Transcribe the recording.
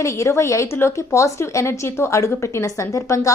2025లోకి positive ఎనర్జీతో అడుగుపెట్టిన సందర్భంగా.